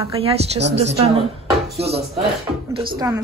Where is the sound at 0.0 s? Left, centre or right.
Centre.